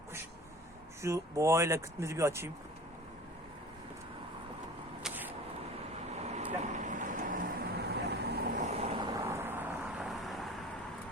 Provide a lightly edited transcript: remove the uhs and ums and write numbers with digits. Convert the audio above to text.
Kuş. Şu boğayla kıtmiri bir açayım. Gel.